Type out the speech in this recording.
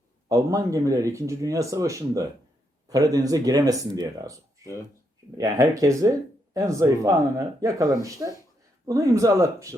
Alman gemileri 2. Dünya Savaşı'nda Karadeniz'e giremesin diye razı olmuş. Evet. Yani herkesi en zayıf anını yakalamışlar. Bunu imzalatmışlar.